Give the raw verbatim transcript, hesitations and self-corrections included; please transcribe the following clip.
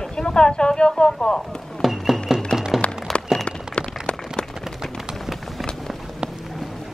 下川商業高校。